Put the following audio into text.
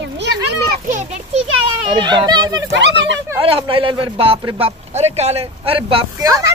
ये मेरा फेवरेट चीज आया है। अरे बाप रे बाप, अरे हम नहीं लाइल, अरे बाप रे बाप, अरे काले, अरे बाप के।